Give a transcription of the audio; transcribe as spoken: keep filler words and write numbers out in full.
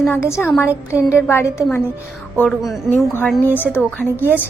আগে যে আমার এক ফ্রেন্ডের বাড়িতে, মানে ওর নিউ ঘর নিয়েছে, তো ওখানে গিয়েছি।